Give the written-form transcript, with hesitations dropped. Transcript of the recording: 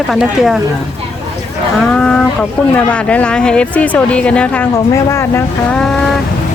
ฝันนักเทีย ขอบคุณแม่วาดหลายๆให้ FC โชคดีกับแนวทางของแม่วาดนะคะ